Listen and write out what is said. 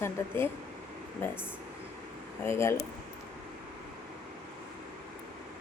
এখানটাতে ব্যাস হয়ে গেল।